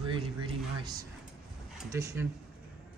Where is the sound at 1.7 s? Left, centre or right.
Centre.